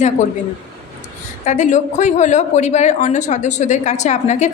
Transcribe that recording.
করবে না। তাদের লক্ষ্যই হলো পরিবারের অন্য সদস্যদের কাছে আপনাকে।